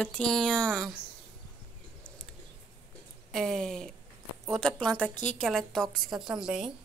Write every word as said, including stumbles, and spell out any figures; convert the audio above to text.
Eu tinha é, outra planta aqui que ela é tóxica também.